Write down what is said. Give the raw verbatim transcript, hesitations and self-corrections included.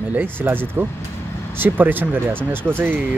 हामीले है शिलाजितको सिप परीक्षण गरिरहेको छौँ। यसको चाहिँ।